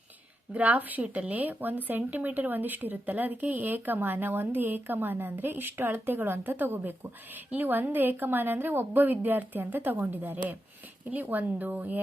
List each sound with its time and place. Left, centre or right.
0.5 s a woman's voice: centre